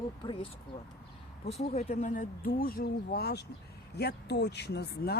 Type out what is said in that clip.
Оприскувати. Послухайте мене дуже уважно. Я точно знаю.